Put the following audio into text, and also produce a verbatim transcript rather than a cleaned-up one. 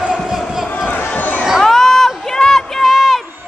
Oh, get up, Gabe!